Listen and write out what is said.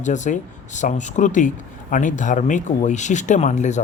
राज्याचे सांस्कृतिक आणि धार्मिक वैशिष्ट्य मानले जाते.